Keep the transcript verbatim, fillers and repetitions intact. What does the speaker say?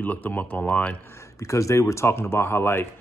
Looked them up online because they were talking about how like